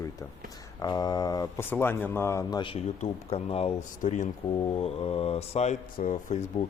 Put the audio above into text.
Посилання на наш YouTube канал, сторінку, сайт, Facebook.